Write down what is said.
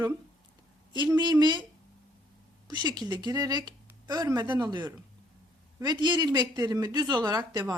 İlmeğimi bu şekilde girerek örmeden alıyorum. Ve diğer ilmeklerimi düz olarak devam.